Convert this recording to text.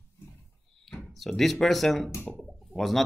So this person was not